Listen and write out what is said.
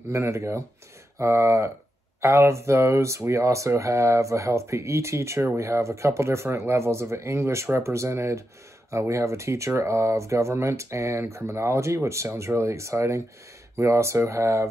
Minute ago. Out of those, we also have a health PE teacher. We have a couple different levels of English represented. We have a teacher of government and criminology, which sounds really exciting. We also have